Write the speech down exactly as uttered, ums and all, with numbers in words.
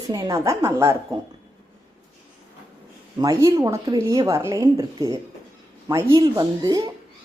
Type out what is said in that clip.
தான் நல்லாயிருக்கும். மயில் உனக்கு வெளியே வரலேன்னு இருக்கு. மயில் வந்து.